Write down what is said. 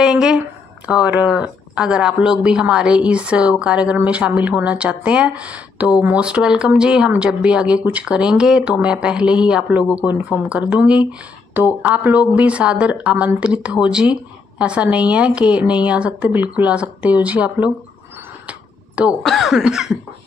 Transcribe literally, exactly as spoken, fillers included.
रहेंगे। और अगर आप लोग भी हमारे इस कार्यक्रम में शामिल होना चाहते हैं तो मोस्ट welcome जी। हम जब भी आगे कुछ करेंगे तो मैं पहले ही आप लोगों को इन्फॉर्म कर दूंगी, तो आप लोग भी सादर आमंत्रित हो जी। ऐसा नहीं है कि नहीं आ सकते, बिल्कुल आ सकते हो जी आप लोग। तो।